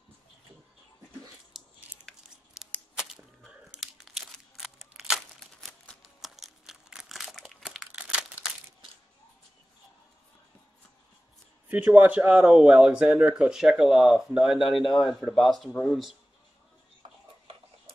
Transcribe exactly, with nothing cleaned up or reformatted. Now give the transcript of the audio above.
Future Watch Auto, Alexander Kochetkov, nine ninety-nine for the Boston Bruins.